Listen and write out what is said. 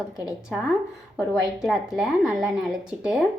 கிடைச்சா ஒரு ஒயிட் கிளாத்தில் நல்லா நனைச்சிட்டு.